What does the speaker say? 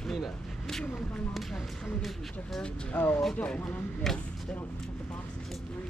Mina. These are ones my mom got. Someone gave them to her. I don't Oh, okay. want them. Yeah. They don't have the boxes with them.